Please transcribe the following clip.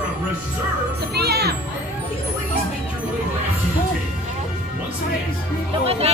Reserved. Sophia! Please make your way back to the table. Once again, Look at